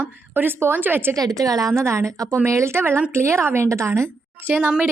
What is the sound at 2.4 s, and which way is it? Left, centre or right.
A woman's voice, right.